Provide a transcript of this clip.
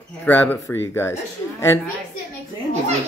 Grab it for you guys. And